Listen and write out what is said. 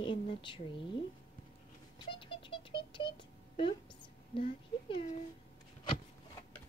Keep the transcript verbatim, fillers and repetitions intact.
In the tree. Tweet, tweet, tweet, tweet, tweet. Oops, not here.